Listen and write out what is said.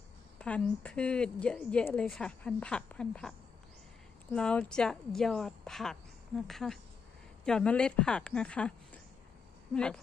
พันธุ์พืชเยอะแยะเลยค่ะ พันธุ์ผักพันธุ์ผัก เราจะหยอดผักนะคะ หยอดเมล็ดผักนะคะ เมล็ด